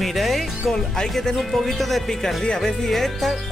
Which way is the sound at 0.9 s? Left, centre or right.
Centre.